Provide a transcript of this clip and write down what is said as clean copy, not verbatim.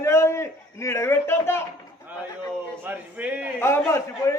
నీడ పెట్టద్దా? అయ్యో, మర్చిపోయి. మర్చిపోయి.